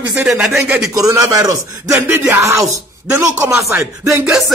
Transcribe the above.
Be say dem na dem get the coronavirus. Dem dey their house. Dem no come outside. Dem get.